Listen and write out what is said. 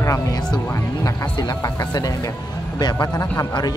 ราเมศวรนะคะ ศิลปะการแสดงแบบวัฒนธรรมอารย